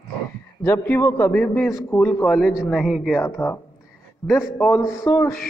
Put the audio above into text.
जबकि वो कभी भी स्कूल कॉलेज नहीं गया था। This also